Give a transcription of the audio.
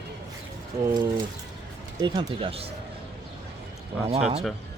তো এখান থেকে আসছে। তো আমার আচ্ছা।